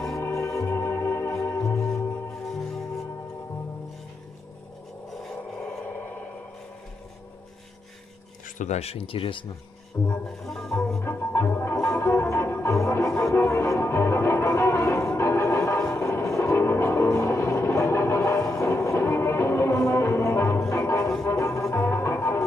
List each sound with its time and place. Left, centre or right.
0.1 s music: left
2.5 s music: centre
5.1 s vehicle: centre
10.2 s music: centre
11.1 s music: left